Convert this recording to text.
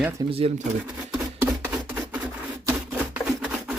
Ya temizleyelim tabii.